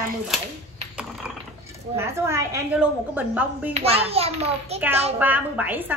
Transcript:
37. Mã số 2 em giao lưu một cái bình bông Biên Hòa. Đây là một cái cao 37 cm.